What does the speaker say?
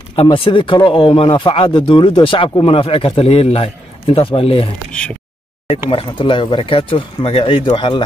Ama sidii kale oo manaafacaadda dowladda shacabka u manaafici karta la yeeli lahay. Intaas baan leeyahay. Alaykum waraxmatullaahi wabarakaatu. Magacayda waxaa la.